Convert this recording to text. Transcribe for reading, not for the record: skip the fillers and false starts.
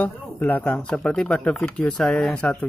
belakang seperti pada video saya yang satu.